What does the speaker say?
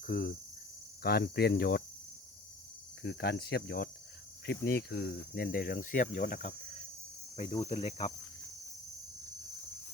คือ การเปลี่ยนยศ คือการเสียบยศคลิปนี้คือเน้นในเรื่องเสียบยศนะครับ ไปดูต้นเล็กครับ